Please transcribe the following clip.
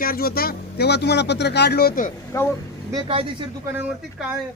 Charge होता तेव्हा तुम्हाला पत्र काढलं होतं का बेकायदेशीर दुकानांवरती काय?